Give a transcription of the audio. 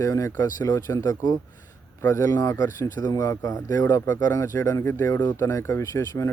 దేవుని యొక్క శిలువ చెంతకు ప్రజలను ఆకర్షించదుము గాక. దేవుడు ఆ ప్రకారంగా చేయడానికి దేవుడు తన యొక్క విశేషమైన.